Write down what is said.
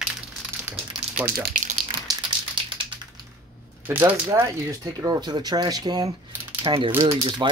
Plugged up. If it does that, you just take it over to the trash can, kind of really just